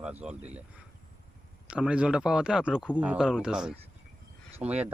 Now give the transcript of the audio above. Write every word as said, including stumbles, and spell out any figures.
জল দিলে। তার মানে জলটা পাওয়াতে আপনার খুব উপকার হইতেছে। সময়ের।